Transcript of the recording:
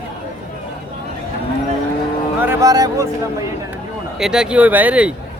এটা কি ওই বাইরেই?